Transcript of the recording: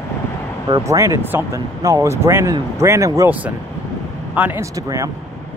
Or Brandon something. No, it was Brandon Wilson on Instagram.